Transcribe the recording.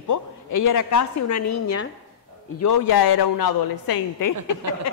Ella era casi una niña y yo ya era una adolescente.